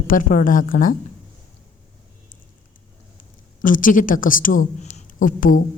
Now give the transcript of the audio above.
Pepper powder ಹಾಕೋಣ. ರುಚಿಗೆ ತಕ್ಕಷ್ಟು ಉಪ್ಪು.